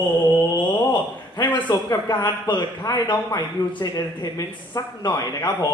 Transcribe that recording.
โห ให้มันสมกับการเปิดค่ายน้องใหม่ New Gen Entertainment สักหน่อยนะครับผม